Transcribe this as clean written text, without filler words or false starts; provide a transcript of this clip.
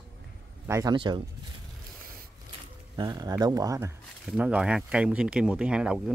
Lại sao nó sượng. Đó, là đốn bỏ hết nè. Nó rồi ha, cây mùa sinh cây mùa thứ hai nó đậu kiểu.